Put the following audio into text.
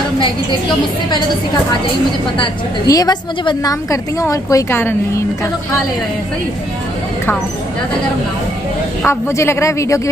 Maggi देख के मुझसे पहले तो शिखा खा जाएगी, मुझे पता है अच्छी तरह। ये बस मुझे बदनाम करती हैं और कोई कारण नहीं है इनका। चलो खा ले रहे हैं, सही खाओ, ज्यादा गर्म ना हो। अब मुझे लग रहा है वीडियो की।